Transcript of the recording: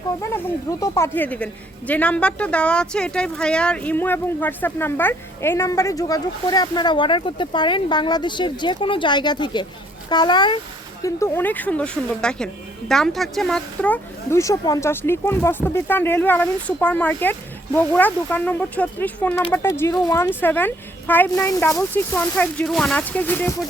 করবেন এবং দ্রুত পাঠিয়ে দিবেন। যে নাম্বারটা দেওয়া আছে এটাই ভাইয়ার ইমো এবং হোয়াটসঅ্যাপ নাম্বার। এই নাম্বারে যোগাযোগ করে আপনারা অর্ডার করতে পারেন বাংলাদেশের যে কোনো জায়গা থেকে। কালার কিন্তু অনেক সুন্দর সুন্দর দেখেন। দাম থাকছে মাত্র 250। লিকন বস্ত্রবিতান, রেলওয়ে আলামিন সুপার মার্কেট, বগুড়া, দোকান নম্বর 36। ফোন নাম্বারটা 01759661501। আজকের ভিডিও।